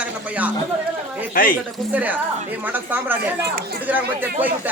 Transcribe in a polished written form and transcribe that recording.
பையா. ஏய் குத்தரியா, ஏய் மட சாம்பிராணி குடுக்குறாங்க பத்தியா கோயில்.